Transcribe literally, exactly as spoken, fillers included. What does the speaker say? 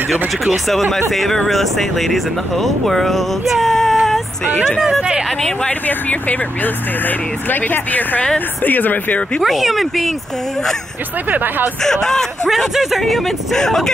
Do a bunch of cool stuff with my favorite real estate ladies in the whole world. Yes. Say agent. No, no, say, I mean, why do we have to be your favorite real estate ladies? Can't we just be your friends? You guys are my favorite people. We're human beings, Gabe. You're sleeping at my house still. Realtors are humans too. Okay.